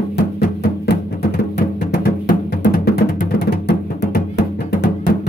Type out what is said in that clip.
(no speech)